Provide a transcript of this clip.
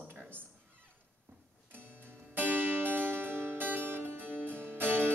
Soldiers.